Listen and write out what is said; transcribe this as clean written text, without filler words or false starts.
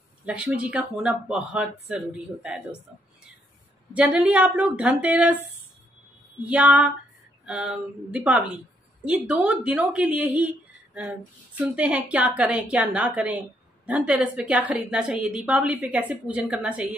लक्ष्मी जी का होना बहुत ज़रूरी होता है दोस्तों। जनरली आप लोग धनतेरस या दीपावली, ये दो दिनों के लिए ही सुनते हैं क्या करें क्या ना करें, धनतेरस पे क्या खरीदना चाहिए, दीपावली पे कैसे पूजन करना चाहिए।